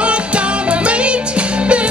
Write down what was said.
Dynamite.